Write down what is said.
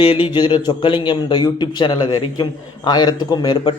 ஜோதிடர் சொக்கலிங்கம் என்ற யூடியூப் சேனலை வரைக்கும் 1000க்கும் மேற்பட்ட.